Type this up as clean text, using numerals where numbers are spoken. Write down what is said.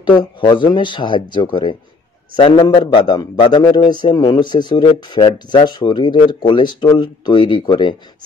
হজমে সাহায্য করে। 4 নম্বর বাদাম। বাদামে রয়েছে মনোস্যাচুরেট ফ্যাট, যা শরীরের কোলেস্ট্রল তৈরি করে।